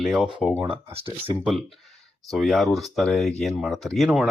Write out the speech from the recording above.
Lay off ಹೋಗೋಣ ಅಷ್ಟೇ, simple. So ಯಾರು ಉರಿಸ್ತಾರೆ, ಏನು ಮಾಡ್ತಾರೆ, ಏನು.